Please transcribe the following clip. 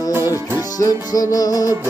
Küssem sana.